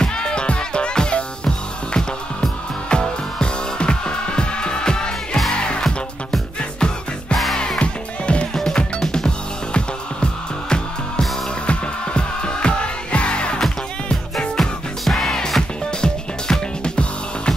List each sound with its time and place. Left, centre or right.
0.0 s music: centre
14.6 s music: centre